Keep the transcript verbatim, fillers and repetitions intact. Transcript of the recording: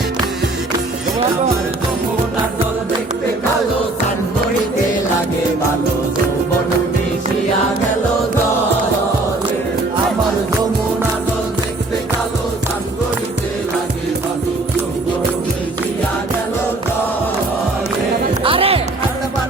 আমার যমুনার জল দেখতে কালো, চান করিতে লাগে ভালো, যৌবন মিশিয়া গেল জলে। আমার যমুনা জল দেখতে কালো, চান করিতে লাগে ভালো, যৌবন মিশিয়া গেল জলে। আরে।